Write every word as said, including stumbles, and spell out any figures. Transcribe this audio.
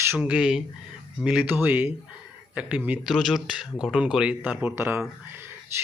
সঙ্গে মিলিত হয়ে একটি মিত্রজোট গঠন করে। তারপর তারা।